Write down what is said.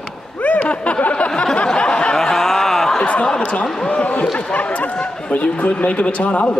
It's not a baton, but you could make a baton out of it.